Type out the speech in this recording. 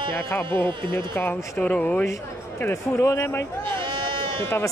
Que acabou, o pneu do carro estourou hoje. Quer dizer, furou, né? Mas eu tava